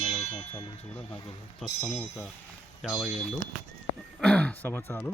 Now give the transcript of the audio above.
40 సంవత్సరాల నుంచి కూడా నాకు ప్రస్తుతము ఒక 50 ఏళ్ళు సంవత్సరాలు.